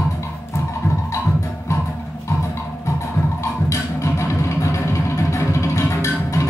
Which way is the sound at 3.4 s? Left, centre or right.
Left.